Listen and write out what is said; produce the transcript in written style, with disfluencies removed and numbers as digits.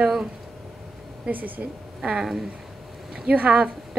So this is it. You have the